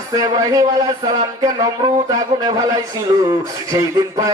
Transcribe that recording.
ইব্রাহিম আলাইহিস সালামকে নমরুদ আগুনে ফেলাইছিল, সেই দিন।